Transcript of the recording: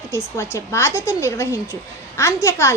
తీసుకువచ్చే బాధ్యతను నిర్వహించు. అంత్యకాల.